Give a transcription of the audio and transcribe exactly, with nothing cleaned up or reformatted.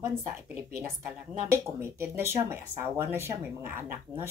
Bansa, eh, Pilipinas ka lang na. May committed na siya, may asawa na siya, may mga anak na.